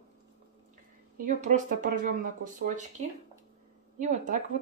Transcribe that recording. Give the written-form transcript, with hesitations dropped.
Ее просто порвем на кусочки и вот так вот.